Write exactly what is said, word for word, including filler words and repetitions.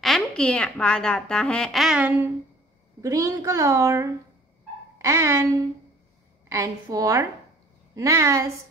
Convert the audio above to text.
M के बाद आता है N, green colour, N, N for nest.